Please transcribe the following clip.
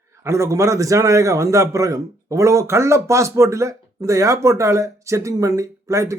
அனுரகுமார திசாநாயகா வந்த பிறகும் எவ்வளவோ கள்ள பாஸ்போர்ட்டில் இந்த ஏர்போர்ட்டால் செட்டிங் பண்ணி ஃப்ளைட்டுக்கு.